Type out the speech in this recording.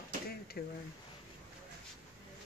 Do to him.